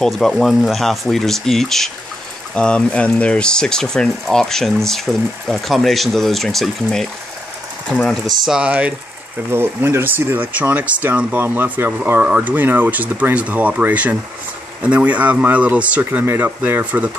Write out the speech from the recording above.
Holds about 1.5 liters each. And there's 6 different options for the combinations of those drinks that you can make. Come around to the side. We have a little window to see the electronics. Down on the bottom left, we have our Arduino, which is the brains of the whole operation. And then we have my little circuit I made up there for the